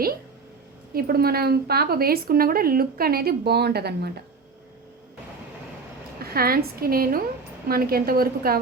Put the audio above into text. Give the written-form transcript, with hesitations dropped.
ఇప్పుడు మనం పాప వేసుకున్నా కూడా లుక్ అనేది బాగుంటుంది అనమాట. హ్యాండ్స్కి నేను మనకి ఎంతవరకు కావాలి.